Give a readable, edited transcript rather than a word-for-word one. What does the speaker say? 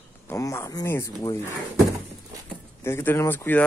No mames, güey. Tienes que tener más cuidado.